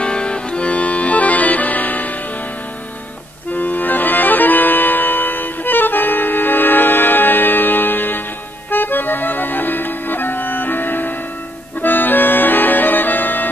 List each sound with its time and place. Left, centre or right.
0.0 s music: centre; by 2.0 s left
3.5 s music: left
8.6 s accordion: left